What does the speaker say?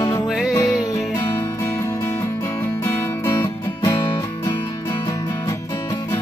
Away.